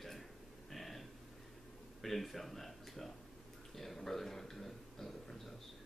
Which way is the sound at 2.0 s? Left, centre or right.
Centre.